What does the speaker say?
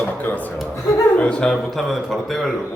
맡겨놨어요. 그래서 잘 못하면 바로 떼가려고.